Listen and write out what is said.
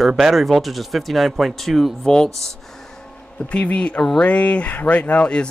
Our battery voltage is 59.2 volts. The PV array right now is